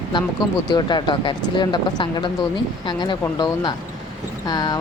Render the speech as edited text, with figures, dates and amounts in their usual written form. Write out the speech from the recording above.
നമുക്കും ബുദ്ധിമുട്ടാട്ടോ. കരച്ചിൽ കണ്ടപ്പോൾ സങ്കടം തോന്നി അങ്ങനെ കൊണ്ടുപോകുന്ന.